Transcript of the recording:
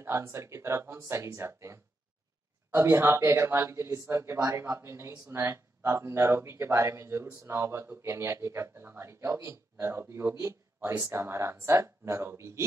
Answer की तरफ हम सही जाते हैं। अब यहाँ पे अगर मान लीजिए लिस्बन के बारे में आपने नहीं सुना है तो आपने नैरोबी के बारे में जरूर सुना होगा। तो केन्या की कैपिटल हमारी क्या होगी? नैरोबी होगी, और इसका हमारा आंसर नैरोबी ही।